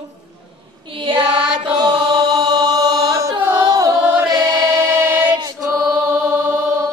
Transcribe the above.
Я тоту речку.